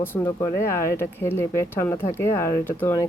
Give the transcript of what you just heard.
পছন্দ করে। আর এটা খেলে পেট ঠান্ডা থাকে, আর এটা তো অনেক।